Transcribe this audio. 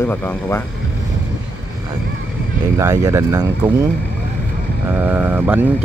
Bà con cô bác. Hiện tại gia đình đang cúng bánh.